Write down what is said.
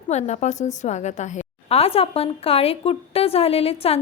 मनापासून स्वागत आहे. आज आपण काळे कुट्ट झालेले.